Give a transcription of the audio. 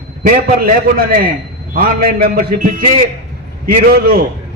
Paper లేకుండానే online membership ఇచ్చి ఈరోజు.